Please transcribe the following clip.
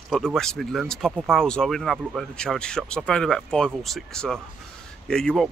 Like the West Midlands, pop up Halesowen and have a look around the charity shops. I found about 5 or 6, so yeah, you won't